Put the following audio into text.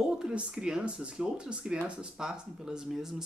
Outras crianças, que outras crianças passem pelas mesmas.